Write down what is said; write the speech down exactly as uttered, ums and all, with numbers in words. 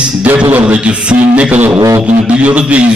Depolardaki suyun ne kadar olduğunu biliyoruz ve